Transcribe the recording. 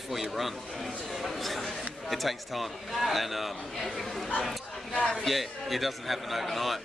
Before you run. It takes time, and yeah, it doesn't happen overnight.